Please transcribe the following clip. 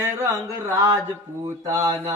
રંગ રાજપૂતાના.